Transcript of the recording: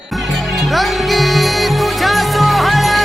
रंगी तुझ्या सोहळ्यात.